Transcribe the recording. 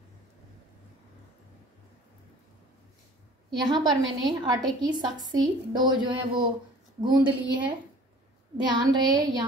यहाँ पर मैंने आटे की सख्त सी डो जो है वो गूंद ली है। ध्यान रहे, यहाँ।